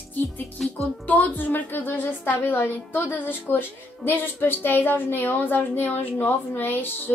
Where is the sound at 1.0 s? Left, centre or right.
Left.